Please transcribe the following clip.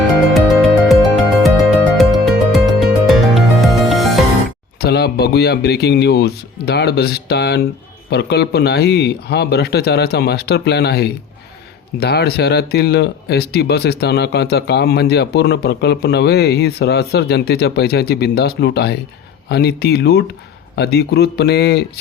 चला बघूया breaking news. धाड बसस्टँड प्रकल्प नाही, हा भ्रष्टाचाराचा मास्टर प्लॅन आहे. धाड शहरातील ST बस स्थानकाचं काम म्हणजे अपूर्ण प्रकल्प नव्हे, ही सरासर जनतेच्या पैशांची बिनधास्त लूट आहे आणि ती लूट अधिकृतपणे.